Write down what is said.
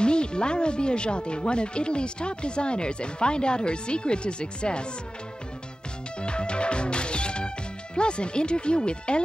Meet Lara Biagiotti, one of Italy's top designers, and find out her secret to success. Plus an interview with